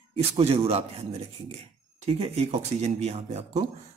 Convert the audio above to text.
इसको जरूर आप ध्यान में रखेंगे, ठीक है। एक ऑक्सीजन भी यहाँ पे आपको।